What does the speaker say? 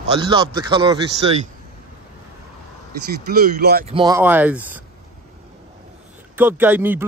I love the colour of this sea. It is blue like my eyes. God gave me blue.